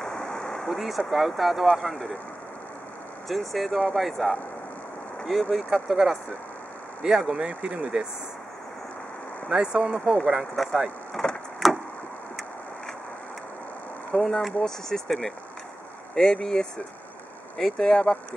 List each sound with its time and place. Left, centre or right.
0.0 s a sound: centre
0.7 s speech: centre
3.3 s speech: centre
7.0 s speech: centre
9.5 s speech: centre
9.9 s speech: centre
11.2 s a sound: centre
11.6 s vehicle: centre
14.1 s speech: centre
16.2 s speech: centre